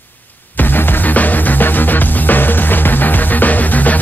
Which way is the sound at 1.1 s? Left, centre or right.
Left.